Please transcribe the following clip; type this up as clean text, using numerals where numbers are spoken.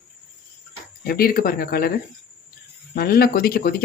எப்படி இருக்குது பாருங்கள் கலரு. நல்லா கொதிக்க கொதிக்க.